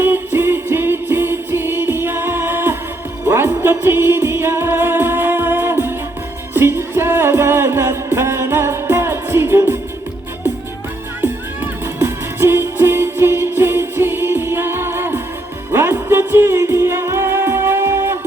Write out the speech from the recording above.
찐이야, 완전 찐이야. 진짜가 나타났다 지금. 찐이야, 완전 찐이야.